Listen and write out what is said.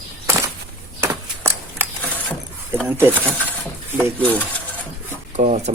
เป็นอันเสร็จครับ เบรกอยู่ ก็สำ